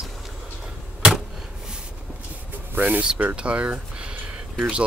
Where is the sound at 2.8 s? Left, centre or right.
Right.